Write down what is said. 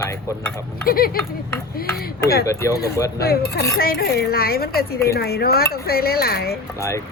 ลายคนนะครับ คุยกับเดียวกับเบิร์ดนะ เอ้ยคันใส่หน่อยหลายมันก็สิได้หน่อยเนาะต้องใส่หลาย หลาย